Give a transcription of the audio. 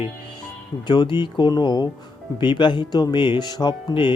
যদি কোনো বিবাহিত মেয়ে স্বপ্নে।